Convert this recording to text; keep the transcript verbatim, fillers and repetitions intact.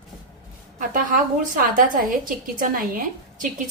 आता हा गूळ साधाच आहे, चिक्कीचा नाही आहे. चिक्कीचा.